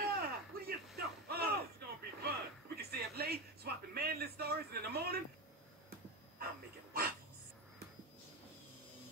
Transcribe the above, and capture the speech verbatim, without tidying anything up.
What are you doing? Oh, this is gonna be fun. We can stay up late, swapping manly stories, and in the morning, I'm making waffles.